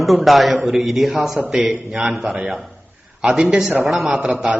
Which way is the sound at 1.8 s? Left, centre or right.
Centre.